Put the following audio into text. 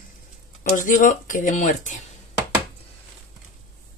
Os digo que de muerte.